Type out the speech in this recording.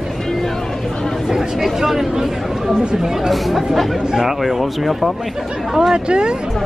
Natalie loves me apparently. Oh, I do?